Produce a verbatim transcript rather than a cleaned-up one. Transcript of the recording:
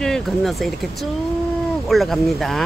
건너서 이렇게 쭉 올라갑니다.